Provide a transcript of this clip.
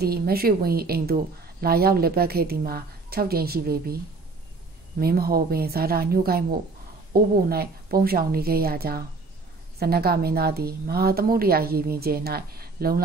သည်မရွှေပွင့်၏အိမ်သို့လာရောက်လည်ပတ်ခဲ့သည်မှာ6ကြိမ်ရှိလေပြီ။မင်းမဟော်ပင်ဇာတာညှိုးကိုင်းမို့အိုးဘို၌ပုန်းရှောင်နေခဲ့ရကြောင်း။ဇနကမင်းသားသည်မဟာသမုဒ္ဒရာရေပြင်ကျယ်၌လုံ